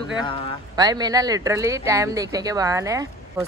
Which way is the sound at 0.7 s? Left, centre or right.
Centre.